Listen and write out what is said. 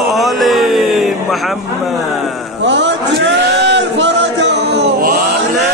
آل محمد. عجل فرجهم.